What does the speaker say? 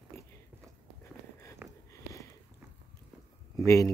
Main.